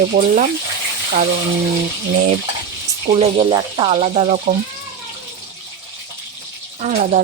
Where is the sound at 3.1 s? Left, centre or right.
Right.